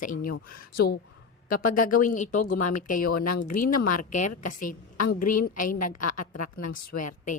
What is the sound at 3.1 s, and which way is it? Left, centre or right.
A woman's voice, left.